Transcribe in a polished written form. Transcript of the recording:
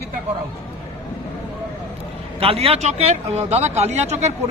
করা উচিত। কালিয়াচকের দাদা, কালিয়াচকের।